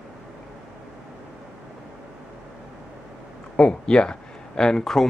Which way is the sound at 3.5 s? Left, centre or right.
Centre.